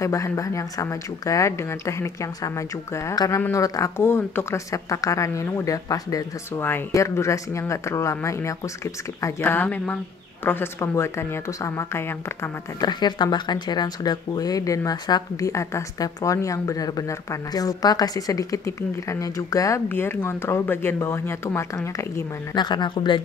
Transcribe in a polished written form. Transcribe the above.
Bahan-bahan yang sama juga dengan teknik yang sama juga, karena menurut aku untuk resep takarannya ini udah pas dan sesuai. Biar durasinya nggak terlalu lama, ini aku skip-skip aja karena memang proses pembuatannya tuh sama kayak yang pertama tadi. Terakhir tambahkan cairan soda kue dan masak di atas teflon yang benar-benar panas. Jangan lupa kasih sedikit di pinggirannya juga biar ngontrol bagian bawahnya tuh matangnya kayak gimana. Nah, karena aku belajar